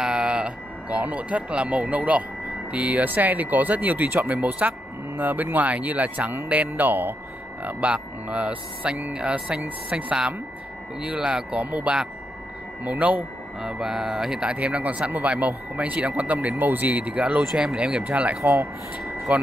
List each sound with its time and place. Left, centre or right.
0.0 s music: centre
2.7 s speech: right
7.6 s speech: right
13.6 s speech: centre; by 18.4 s right
18.4 s speech: right
19.3 s speech: right